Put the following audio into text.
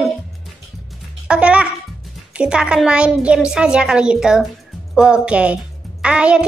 Oke lah, kita akan main game saja kalau gitu. Oke, ayo.